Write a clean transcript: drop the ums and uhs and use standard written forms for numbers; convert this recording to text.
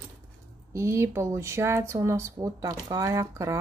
И получается у нас вот такая